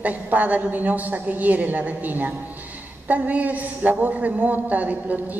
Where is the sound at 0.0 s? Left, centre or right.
Right.